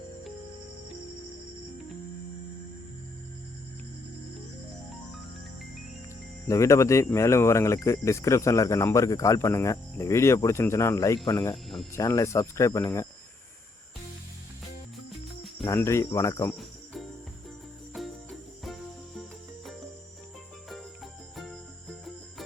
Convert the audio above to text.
இந்த வீட்டை பற்றி மேலும் விவரங்களுக்கு டிஸ்கிரிப்ஷனில் இருக்க நம்பருக்கு கால் பண்ணுங்கள். இந்த வீடியோ பிடிச்சிருந்துச்சுன்னா லைக் பண்ணுங்கள். நம்ம சேனலை சப்ஸ்கிரைப் பண்ணுங்கள். நன்றி, வணக்கம்.